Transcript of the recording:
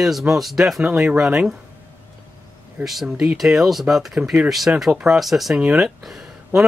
Is most definitely running. Here's some details about the computer's central processing unit. One